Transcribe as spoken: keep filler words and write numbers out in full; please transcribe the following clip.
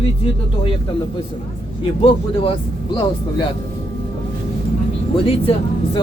Живіть згідно того, як там написано. І Бог буде вас благословляти. Моліться за.